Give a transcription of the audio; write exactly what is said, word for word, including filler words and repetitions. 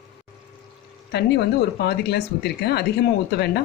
தண்ணி வந்து ஒரு பாதி கிளாஸ் ஊற்றிருக்கேன், அதிகமாக ஊற்ற வேண்டாம்.